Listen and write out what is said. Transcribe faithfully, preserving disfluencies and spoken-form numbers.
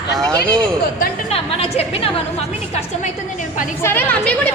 అందుకే నేను ఇప్పుడు వద్దంటున్నా అమ్మ, నాకు చెప్పినావా నువ్వు? మమ్మీ నీకు కష్టమవుతుంది, నేను పని సరే, మమ్మీ కూడా.